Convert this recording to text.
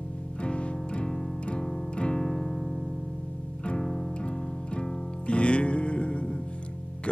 You've